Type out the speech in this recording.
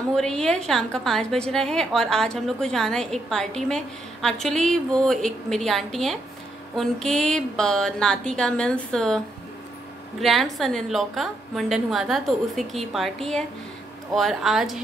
हो रही है, शाम का 5 बज रहा है और आज हम लोग को जाना है एक पार्टी में। एक्चुअली वो एक मेरी आंटी हैं, उनके नाती का means grand son in law का मुंडन हुआ था, तो उसी की पार्टी है। और आज।